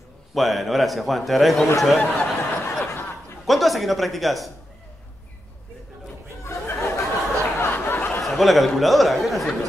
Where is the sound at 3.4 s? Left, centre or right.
Centre.